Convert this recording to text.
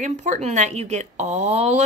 Important that you get all